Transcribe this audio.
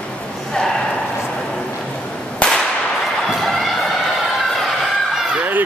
There you